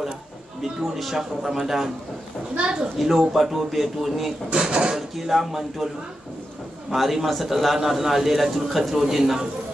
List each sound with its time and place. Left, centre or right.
0.6 s a man's voice: centre
1.1 s a man's voice: centre
2.5 s a woman's voice: right
3.0 s a man's voice: centre
4.6 s a woman's voice: right
5.1 s a man's voice: centre
7.0 s a man's voice: centre